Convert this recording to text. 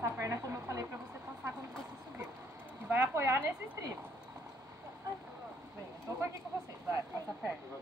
A perna, como eu falei pra você passar quando você subiu. E vai apoiar nesse estribo. Vem, eu tô aqui com vocês. Vai, passa a perna.